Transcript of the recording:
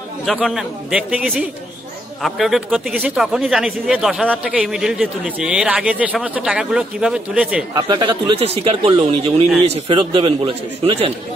যখন দেখতে গেছি, আপলোড করতে গেছি, তখনই জানিছি যে 10,000 টাকা ইমিডিয়েটলি তুলেছে। এর আগে যে সমস্ত টাকাগুলো কিভাবে তুলেছে। আপনার টাকা তুলেছে স্বীকার করলো উনি, যে উনি নিয়েছে, ফেরত দেবেন বলেছে, শুনেছেন?